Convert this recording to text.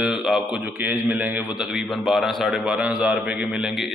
आपको जो केज मिलेंगे वो तकरीबन 12-12,500 रुपये के मिलेंगे।